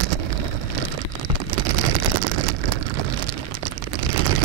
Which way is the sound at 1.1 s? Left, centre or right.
Right.